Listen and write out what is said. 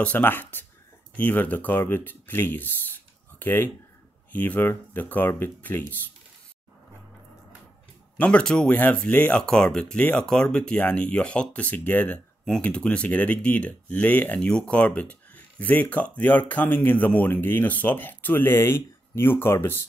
سمحت. Hoover the carpet please. Okay, hoover the carpet please. Number two, we have lay a carpet. Lay a carpet يعني يحط سجادة، ممكن تكون السجادة دي جديدة. Lay a new carpet. They are coming in the morning، جايين الصبح، to lay new carpets.